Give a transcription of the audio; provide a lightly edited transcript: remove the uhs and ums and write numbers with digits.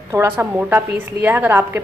थोड़ा सा मोटा पीस लिया है। अगर आपके